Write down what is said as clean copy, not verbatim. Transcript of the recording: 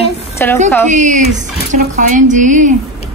चलो खाओ। चलो खाएं जी।